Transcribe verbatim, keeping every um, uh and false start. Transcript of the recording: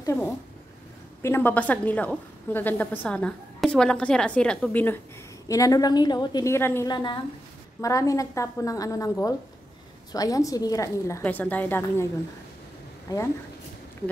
Ito mo, oh. Pinambabasag nila, oh. Ang gaganda pa sana. Guys, walang kasira-sira to. Bino, inano lang nila, oh. Tinira nila na marami nagtapon ng ano ng golf. So, ayan, sinira nila. Guys, ang dami-dami ngayon. Ayan.